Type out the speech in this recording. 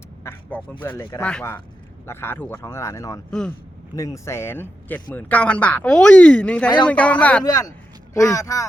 อ่ะบอกเพื่อนๆเลยก็ได้ มา ว่าราคาถูกกว่าท้องตลาดแน่นอน อืม 179,000 บาท โอ้ย179,000 บาท เพื่อนๆ อุ้ย ถ้า